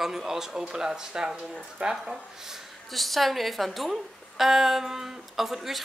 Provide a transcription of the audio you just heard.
Kan nu alles open laten staan zonder dat het kwaad kan. Dus dat zijn we nu even aan het doen. Over een uurtje.